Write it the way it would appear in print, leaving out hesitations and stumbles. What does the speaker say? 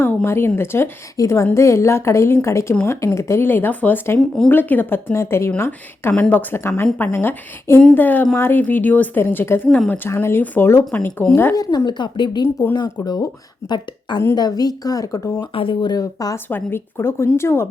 மாவு மாதிரி இருந்துச்சு. இது வந்து எல்லா கடையிலையும் கிடைக்குமா எனக்கு தெரியல. இதான் ஃபர்ஸ்ட் டைம். உங்களுக்கு இதை பற்றின தெரியும்னா கமெண்ட் பாக்ஸில் கமெண்ட் பண்ணுங்கள். இந்த மாதிரி வீடியோஸ் தெரிஞ்சுக்கிறதுக்கு நம்ம சேனலையும் ஃபாலோ பண்ணிக்கோங்க. நியூ இயர் நம்மளுக்கு அப்படி இப்படின்னு போனால் கூட, பட் அந்த வீக்காக இருக்கட்டும், அது ஒரு past one week கூட கொஞ்சம்.